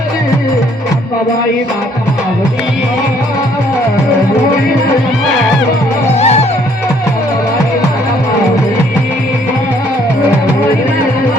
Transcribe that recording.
अंबाबाई माता माऊली, अंबाबाई माता माऊली.